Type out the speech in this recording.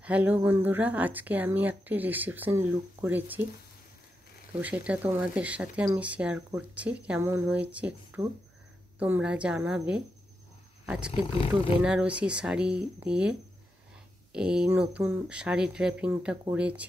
Hello বন্ধুরা, আজকে আমি একটি রিসেপশন লুক করেছি, তো সেটা তোমাদের সাথে আমি শেয়ার করছি। কেমন হয়েছে একটু তোমরা জানাবে। আজকে দুটো বেনারসি শাড়ি দিয়ে এই নতুন শাড়ি ড্রেপিংটা করেছি।